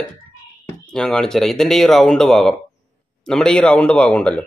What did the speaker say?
ഞാൻ കാണിച്ചു തരാം. ഇതിന്റെ ഈ റൗണ്ട് ഭാഗം, നമ്മുടെ ഈ റൗണ്ട് ഭാഗം ഉണ്ടല്ലോ.